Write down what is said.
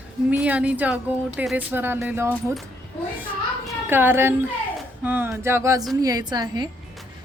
मी आणि जागो टेरेसवर आलेलो आहोत, कारण हां, जागो अजून यायचं आहे.